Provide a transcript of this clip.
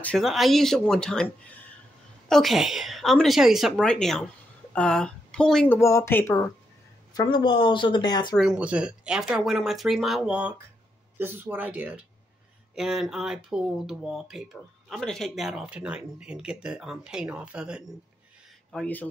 Because I used it one time. Okay, I'm going to tell you something right now. Pulling the wallpaper from the walls of the bathroom was after I went on my 3-mile walk. This is what I did. And I pulled the wallpaper. I'm going to take that off tonight and get the paint off of it. And I'll use a